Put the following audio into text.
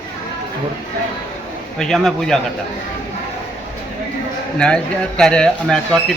પછી અમે પૂજા કરતા ને અત્યારે અમે ચોથી.